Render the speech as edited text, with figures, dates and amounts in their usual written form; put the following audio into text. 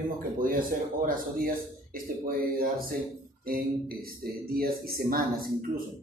Vimos que podía ser horas o días, este puede darse en días y semanas incluso.